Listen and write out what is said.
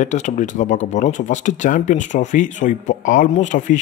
Latest updates தான் பார்க்க போகிறோம். So first champions trophy. So இப்போ ஆல்மோஸ்ட்.